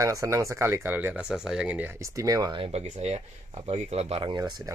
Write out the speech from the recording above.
Sangat senang sekali kalau lihat rasa sayang ini ya, istimewa ya bagi saya, apalagi kalau barangnya sedang.